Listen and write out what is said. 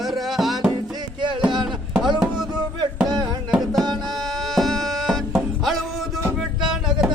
ಆಲಿಸಿ ಕೇಳ್ಯಾಣ, ಅಳುವುದು ಬಿಟ್ಟ ನಗತಾನ, ಅಳುವುದು ಬಿಟ್ಟ ನಗತಾನ.